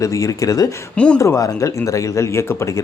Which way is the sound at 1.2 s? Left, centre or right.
Left.